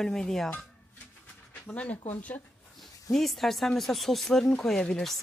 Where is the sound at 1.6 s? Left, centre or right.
Left.